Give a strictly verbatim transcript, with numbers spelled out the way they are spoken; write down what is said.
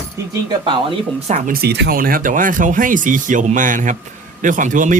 จริงๆกระเป๋าอันนี้ผมสั่งเป็นสีเทานะครับ แต่ว่าเขาให้สีเขียวผมมานะครับ ด้วยความที่ว่าไม่